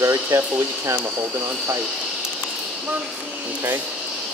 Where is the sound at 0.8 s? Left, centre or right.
Right.